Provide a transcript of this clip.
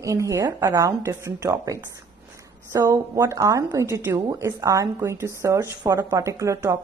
In here around different topics. So what I'm going to do is I'm going to search for a particular topic.